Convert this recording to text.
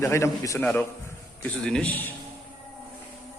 দেখাইলাম পিছনে আরো কিছু জিনিস।